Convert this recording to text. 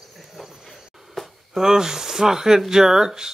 Those fucking jerks.